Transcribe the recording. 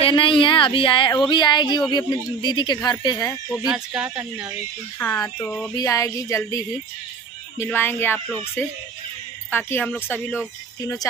ये नहीं है अभी आए, वो भी आएगी, वो भी अपनी दीदी के घर पे है, वो भी आज का तनी आवे की। हाँ, तो वो भी आएगी जल्दी ही, मिलवाएंगे आप लोग से। बाकी हम लोग सभी लोग तीनों चार।